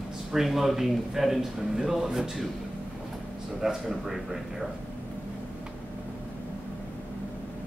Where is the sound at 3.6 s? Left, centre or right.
Centre.